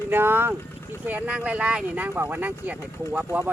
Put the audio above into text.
พี่น้อง ที่แขนนางลายๆ นี่ นางบอกว่านางเครียดให้ผัว ผัวบ่